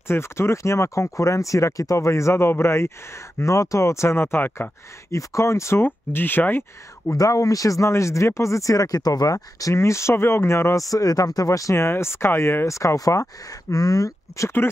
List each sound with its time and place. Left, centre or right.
0.1 s speech: left
5.1 s speech: left
5.9 s speech: left
7.1 s speech: left